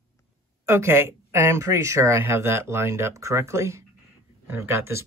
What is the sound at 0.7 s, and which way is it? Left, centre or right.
Speech, centre.